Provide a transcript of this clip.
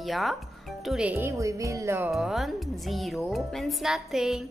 Today we will learn 0 means nothing.